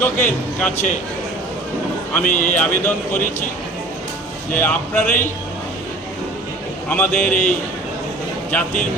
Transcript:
কাছে আমি এই আবেদন করেছি যে আপনারাই আমাদের এই জাতির।